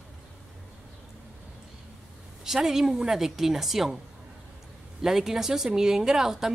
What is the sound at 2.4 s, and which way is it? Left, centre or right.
Speech, centre.